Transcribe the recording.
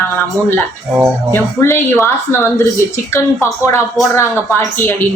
3ல. என் பிள்ளைக்கு வாசனை வந்திருக்கு, சிக்கன் பக்கோடா போடுறாங்க பாட்டி அப்படின்னு.